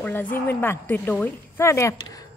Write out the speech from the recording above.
Là zin nguyên bản tuyệt đối, rất là đẹp.